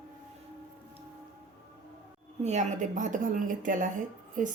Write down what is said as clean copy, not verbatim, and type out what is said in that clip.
मी यामध्ये भात घालून घेतलेला आहे. हे.